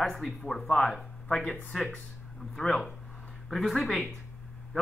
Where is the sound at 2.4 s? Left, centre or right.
Centre.